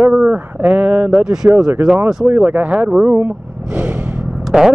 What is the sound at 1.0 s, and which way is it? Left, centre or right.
Speech, centre.